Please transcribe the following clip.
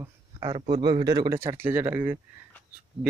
ଆର ପୂର୍ବ ଭିଡ଼ିଓରେ ଗୋଟେ ଛାଡ଼ିଥିଲି, ଯେଉଁଟାକି।